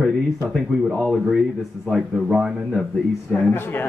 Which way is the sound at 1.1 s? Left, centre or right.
Centre.